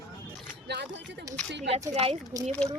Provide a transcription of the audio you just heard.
রাত হয়েছে তো বুঝতেই ঠিক আছে গাইস, ঘুমিয়ে পড়ুন।